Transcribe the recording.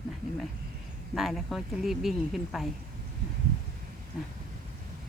นะเห็นไหม ได้แล้วเขาจะรีบวิ่งขึ้นไป นะ